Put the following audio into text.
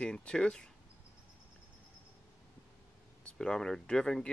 Tooth. Speedometer driven gear.